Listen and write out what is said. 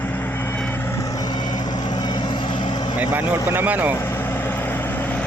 May manhole pa naman oh.